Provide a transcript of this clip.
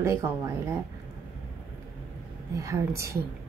呢個位咧，你向前。